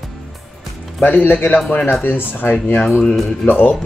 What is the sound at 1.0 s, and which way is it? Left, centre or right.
Speech, left.